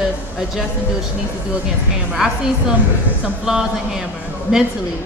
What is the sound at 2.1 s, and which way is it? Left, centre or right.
A woman's voice, centre.